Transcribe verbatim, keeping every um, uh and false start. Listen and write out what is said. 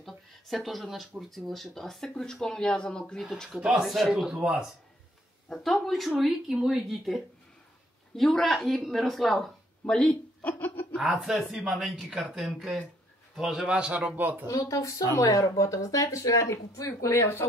Все теж на шкурці вишито, а все крючком в'язано, квіточка. Хто це тут у вас? А то мій чоловік і мої діти. Юра і Мирослав. Малі. А це всі маленькі картинки. Тоже ваша робота. Ну, та все моя робота. Ви знаєте, що я не купую, коли я все.